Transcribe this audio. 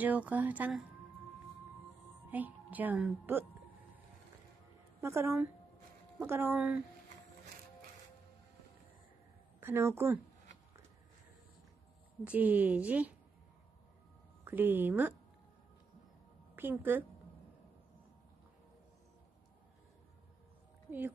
ジョーカーさん。はい、ジャンプ。マカロン、マカロン。カナオくん。ジージ。クリーム。ピンク。ゆっ